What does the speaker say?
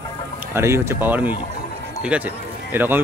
আর এই হচ্ছে power music, ঠিক আছে, এরকমই।